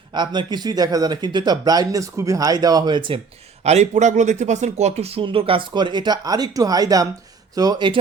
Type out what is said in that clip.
আপনার কিছুই দেখা যায় না, কিন্তু এটা ব্রাইটনেস খুবই হাই দেওয়া হয়েছে। আর এই প্রোডাক্টগুলো দেখতে পাচ্ছেন কত সুন্দর কাজ করে। এটা আরেকটু হাই দাম, তো এটা।